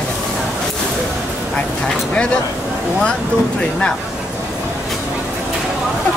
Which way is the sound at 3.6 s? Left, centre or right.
Centre.